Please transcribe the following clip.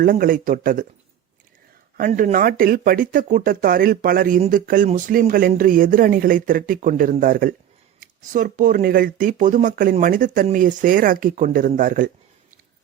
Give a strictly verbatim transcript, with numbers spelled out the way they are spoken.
உள்ளங்களை தொட்டது. அன்று நாட்டில் படித்த கூட்டத்தாரில் பலர் இந்துக்கள், முஸ்லிம்கள் என்று எதிரணிகளை திரட்டிக் கொண்டிருந்தார்கள். சொற்போர் நிகழ்த்தி பொதுமக்களின் மனிதத்தன்மையை சேறாக்கிக் கொண்டிருந்தார்கள்.